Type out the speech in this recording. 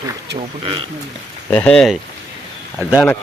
ഏയ്, അതാണ്.